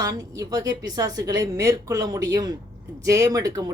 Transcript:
இவ்வகை பிசாசுகளை மேற்கொள்ள முடியும், ஜெயம் எடுக்க முடியும்.